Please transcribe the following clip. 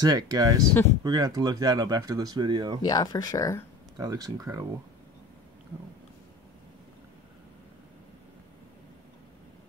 Sick, guys. We're gonna have to look that up after this video. Yeah, for sure. That looks incredible.